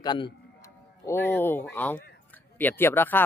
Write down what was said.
กัน โอ้ เอา เปรียบเทียบราคา